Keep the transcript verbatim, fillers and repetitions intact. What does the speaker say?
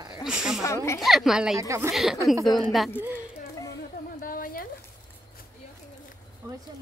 Camarón. Mala idea. Dunda.